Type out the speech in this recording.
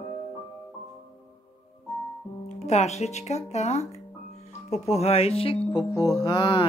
Пташечка, так. Попугайчик, попугай.